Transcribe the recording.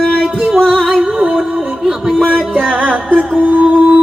ยที่วายวุ่นมาจากตระกู